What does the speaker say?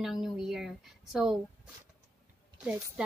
Ng New Year. So, let's